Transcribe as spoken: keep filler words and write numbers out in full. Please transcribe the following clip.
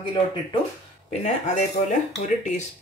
ിലോട്ടിട്ടു. പിന്നെ അതേപോലെ ഒരു ടീസ്പൂൺ.